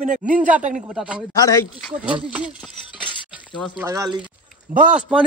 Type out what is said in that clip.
Ninja technique बताता हूँ। है इसको धो दीजिए, चोंच लगा लीजिए, बस पानी।